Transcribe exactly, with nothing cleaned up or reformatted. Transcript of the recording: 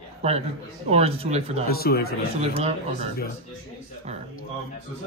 Right, or is it too late for that? It's too late for that. It's too late for that? Okay. Yeah. All right.